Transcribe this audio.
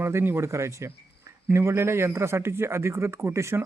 ते निवड करायची आहे. निवडलेल्या यंत्रासाठीचे अधिकृत कोटेशन.